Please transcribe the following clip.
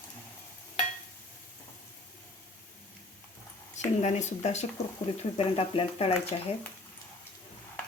शेंगदाणेसुद्धा असे कुरकुरीत होईपर्यंत आपल्याला तळायचे आहेत.